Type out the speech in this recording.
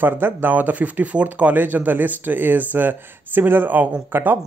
Further, now the 54th college on the list is similar cutoff.